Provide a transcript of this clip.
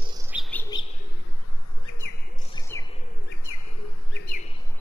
(no speech)